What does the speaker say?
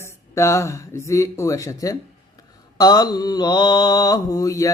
ও একসাথে। আল্লাহু।